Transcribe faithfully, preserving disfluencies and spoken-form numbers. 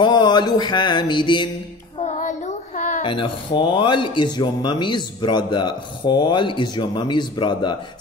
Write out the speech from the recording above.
Khalu Hamidin. And a khal is your mummy's brother. Khal is your mummy's brother.